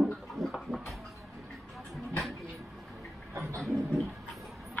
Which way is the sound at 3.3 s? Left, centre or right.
Right.